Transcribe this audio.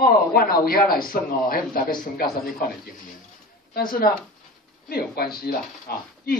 哦，我若有遐来耍哦，彼毋知欲耍到啥物款的情形。但是呢，没有关系啦，啊。